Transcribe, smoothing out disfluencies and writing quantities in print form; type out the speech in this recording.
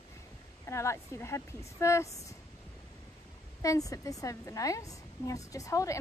And I like to do the headpiece first, then slip this over the nose, and you have to just hold it in.